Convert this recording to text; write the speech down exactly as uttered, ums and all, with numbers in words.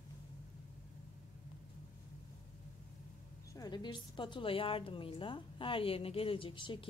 Şöyle bir spatula yardımıyla her yerine gelecek şekilde.